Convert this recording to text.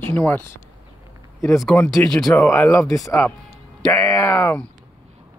You know what? It has gone digital. I love this app. Damn.